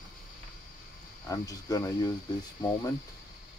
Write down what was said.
I'm just gonna use this moment.